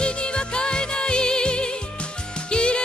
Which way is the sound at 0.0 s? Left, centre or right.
Left.